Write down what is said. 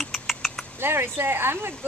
Larry say, I'm a